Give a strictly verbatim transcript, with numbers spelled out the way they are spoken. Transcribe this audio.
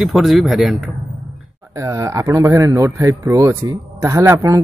Four GB ଭ୍ୟାରିଆଣ୍ଟର। ଆପଣଙ୍କ ପାଖରେ note five pro ଅଛି, ତାହେଲେ ଆପଣଙ୍କୁ।